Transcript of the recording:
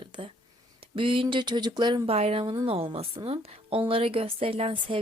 Büyüyünce çocukların bayramının olmasının onlara gösterilen